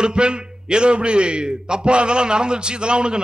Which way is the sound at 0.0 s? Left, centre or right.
Right.